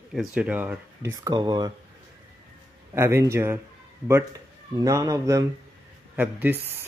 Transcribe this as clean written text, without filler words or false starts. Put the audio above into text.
SZR, Discover, Avenger, but none of them have this.